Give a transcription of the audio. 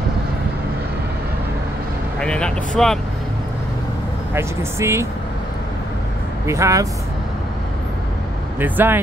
And then at the front, as you can see, we have Lezyne